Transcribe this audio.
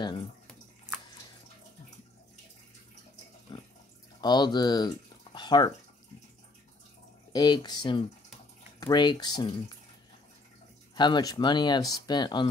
And all the heart aches and breaks and how much money I've spent on